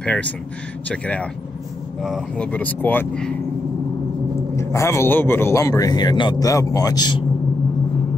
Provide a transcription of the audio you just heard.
Comparison. Check it out. A little bit of squat. I have a little bit of lumber in here, not that much.